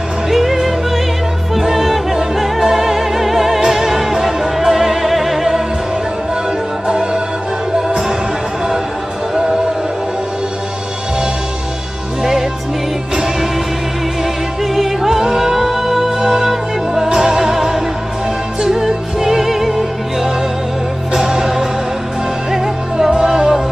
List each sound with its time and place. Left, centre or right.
0.3 s music: centre
12.2 s music: centre
14.6 s music: centre